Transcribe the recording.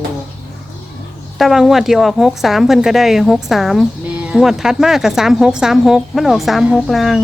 แต่ว่างวดที่ออก63เพิ่นก็ได้63 แม่ งวดถัดมาก็3636มันออก36ล่าง